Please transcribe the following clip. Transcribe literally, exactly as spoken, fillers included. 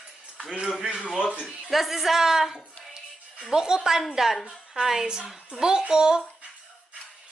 Wieso, wieso what? Das ist a Buko Pandan. Heißt. Buko.